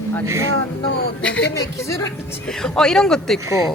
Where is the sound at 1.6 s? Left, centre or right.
Left.